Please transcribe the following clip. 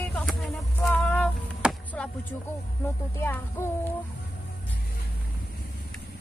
Kok suwene pol. Selak bojoku nututi aku.